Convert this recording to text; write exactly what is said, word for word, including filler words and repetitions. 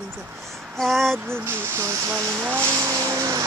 Had the North Avenue.